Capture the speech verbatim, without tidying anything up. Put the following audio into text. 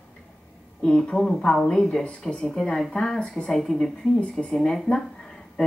Et pour nous parler de ce que c'était dans le temps, ce que ça a été depuis et ce que c'est maintenant,